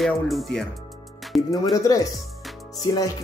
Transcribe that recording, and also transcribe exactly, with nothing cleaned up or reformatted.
A un luthier. Tip número tres. Si en la descripción